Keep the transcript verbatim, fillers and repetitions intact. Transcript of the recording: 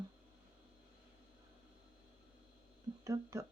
Тобто.